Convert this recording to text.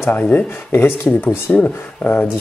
arrivés et est-ce qu'il est possible d'y